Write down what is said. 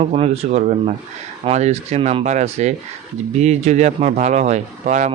কোনো কিছু করবেন না। আমাদের স্ক্রিন নাম্বার আছে। বীজ যদি আপনার ভালো হয়।